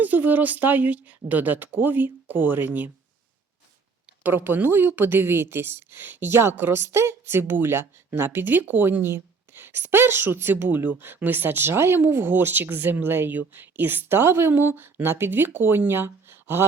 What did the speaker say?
Виростають додаткові корені. Пропоную подивитись, як росте цибуля на підвіконні. Спершу цибулю ми саджаємо в горщик з землею і ставимо на підвіконня.